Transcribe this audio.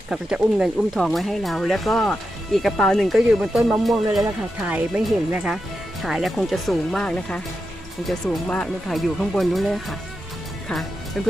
เขาก็จะอุ้มเงินอุ้มทองไว้ให้เรา แล้วก็อีกกระเป๋าหนึ่งก็อยู่บนต้นมะม่วงเลยแล้วค่ะถ่ายไม่เห็นนะคะ ถ่ายแล้วคงจะสูงมากนะคะ คงจะสูงมากนะคะอยู่ข้างบนนู้นเลยค่ะ ค่ะ